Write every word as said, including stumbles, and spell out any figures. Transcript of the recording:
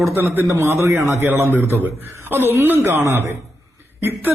പ്രവർത്തനത്തിന്റെ മാതൃകയാണ് ആ കേരളം തീർത്തത്. അതൊന്നും കാണാതെ ഇത്തരം.